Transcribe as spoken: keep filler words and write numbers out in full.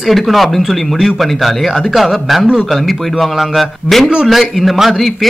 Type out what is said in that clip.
எடுக்கணும் அப்படின்னு சொல்லி முடிவு பண்ணிட்டாலே அதுக்காக பெங்களூர் கிளம்பி போயிடுவாங்களாங்க. பெங்களூர்ல இந்த மாதிரி.